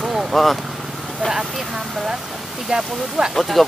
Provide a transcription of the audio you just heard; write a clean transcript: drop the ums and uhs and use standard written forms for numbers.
Berarti 16, 32. Oh, 32.